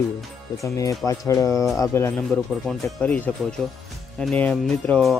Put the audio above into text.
હોય તો તમે પાછળ આપેલા નંબર ઉપર કોન્ટેક કરી શકો છો. અને મિત્રો.